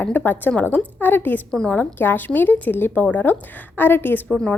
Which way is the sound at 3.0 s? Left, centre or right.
Left.